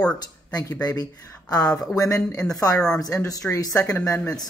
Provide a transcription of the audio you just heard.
Thank you, baby, of women in the firearms industry, Second Amendment.